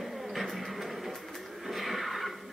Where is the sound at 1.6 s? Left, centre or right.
Centre.